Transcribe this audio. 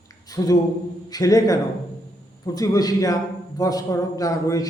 শুধু ছেলে কেন, প্রতিবেশীরা, বয়স্ক যারা রয়েছে।